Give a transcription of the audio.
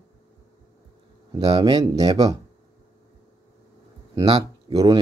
그 다음에 never, not 요런.